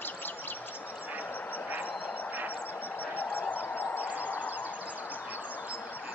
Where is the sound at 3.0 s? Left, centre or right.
Left.